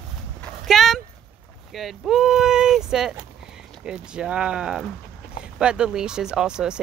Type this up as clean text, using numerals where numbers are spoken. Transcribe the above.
Come. Good boy. Sit. Good job. But the leash is also a